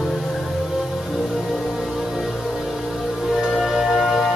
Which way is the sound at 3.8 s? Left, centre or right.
Centre.